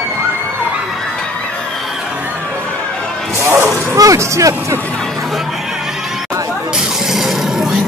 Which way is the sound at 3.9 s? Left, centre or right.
Right.